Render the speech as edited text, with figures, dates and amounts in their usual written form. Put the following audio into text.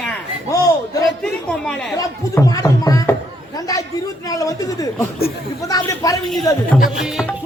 ஓ, இதெல்லாம் எத்தனை பொம்மால? இதெல்லாம் புது மாடல்மா, 2024 வந்துக்குது. இப்பதான் அப்படியே பரவிங்குது அது. எப்படி?